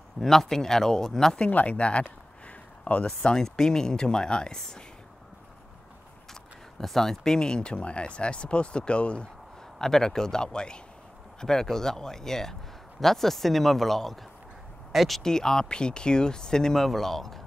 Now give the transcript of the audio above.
Nothing at all. Nothing like that. Oh, the sun is beaming into my eyes. The sun is beaming into my eyes. I supposed to go, I better go that way. I better go that way, yeah. That's a cinema vlog. HDRPQ cinema vlog.